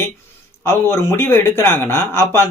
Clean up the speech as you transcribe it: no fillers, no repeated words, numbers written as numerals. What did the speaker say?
அவங்க ஒரு முடிவை எடுக்கிறாங்கன்னா அப்போ.